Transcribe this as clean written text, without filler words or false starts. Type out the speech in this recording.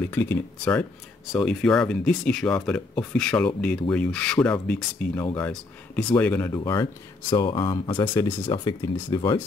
Clicking it, right? So if you are having this issue after the official update where you should have Bixby now, guys, this is what you're gonna do. All right, so as I said, this is affecting this device.